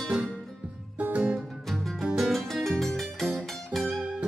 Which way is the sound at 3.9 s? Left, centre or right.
Right.